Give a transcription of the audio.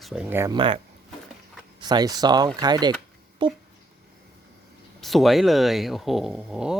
สวยงามมาก ใส่ซองคลายเด็กปุ๊บ สวยเลย โอ้โห